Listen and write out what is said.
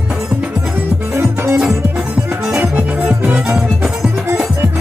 (no speech)